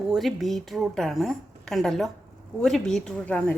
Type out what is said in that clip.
ഒരു ബീറ്റ്റൂട്ടാണ്, കണ്ടല്ലോ, ഒരു ബീറ്റ്റൂട്ടാണ്.